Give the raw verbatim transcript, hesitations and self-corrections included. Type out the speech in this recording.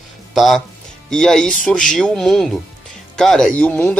tá? E aí surgiu o mundo. Cara, e o mundo